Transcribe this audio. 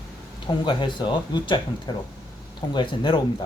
통과해서 U자 형태로 통과해서 내려옵니다.